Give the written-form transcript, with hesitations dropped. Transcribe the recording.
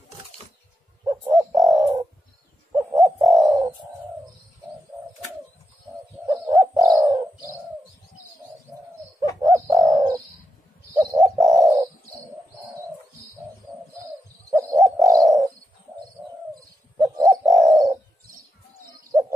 (no speech)